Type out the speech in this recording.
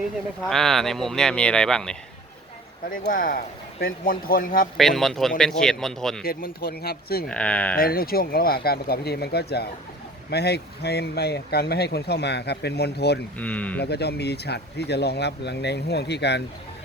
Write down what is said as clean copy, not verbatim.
นี่ใช่ไหมครับ ในมุมเนี่ยมีอะไรบ้างเนี่ย เขาเรียกว่าเป็นมณฑลครับ เป็นมณฑลเป็นเขตมณฑล เขตมณฑลครับ ซึ่ง ในช่วงระหว่างการประกอบพิธีมันก็จะไม่ให้การไม่ให้คนเข้ามาครับ เป็นมณฑล แล้วก็จะมีฉัตรที่จะรองรับหลังในห่วงที่การ